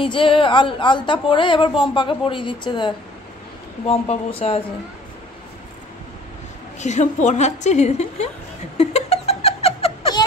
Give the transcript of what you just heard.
নিজে আলতা পরে এবার বম্পাকে পরিয়ে দিচ্ছে। দেখ বম্পা বসে আছে, কিরম পড়াচ্ছে।